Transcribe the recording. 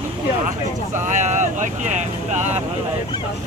晒啊！我見。